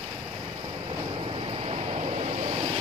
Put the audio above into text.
(no speech)